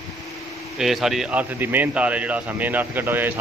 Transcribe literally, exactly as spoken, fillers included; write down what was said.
ये साड़ी अर्थ दी मेन तार है, जेह्ड़ा असां मेन अर्थ कड्ढा होया।